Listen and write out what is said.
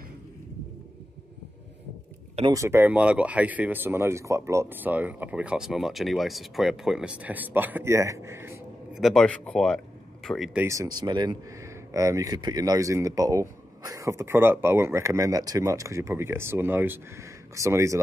And also bear in mind I've got hay fever, so my nose is quite blocked, so I probably can't smell much anyway, so it's probably a pointless test, but yeah, they're both quite pretty decent smelling. You could put your nose in the bottle of the product, but I wouldn't recommend that too much because you'll probably get a sore nose, because some of these are